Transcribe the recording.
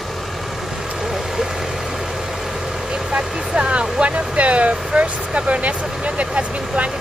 In fact, it's one of the first Cabernet Sauvignon that has been planted.